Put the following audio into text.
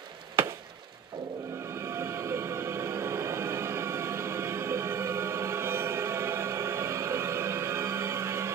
(no speech)